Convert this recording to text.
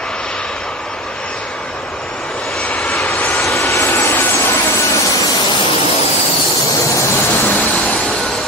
(no speech)